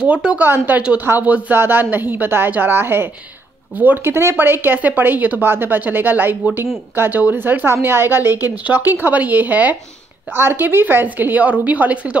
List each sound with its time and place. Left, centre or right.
0.0 s speech: centre
0.4 s a woman's voice: right